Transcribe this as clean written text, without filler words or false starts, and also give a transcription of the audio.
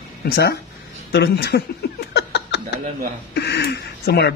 Unsa? Tulunton. Dalan ba? Sa.